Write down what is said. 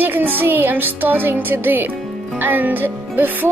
You can see I'm starting to do, and before.